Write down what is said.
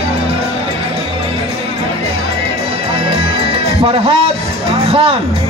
Farhad Khan.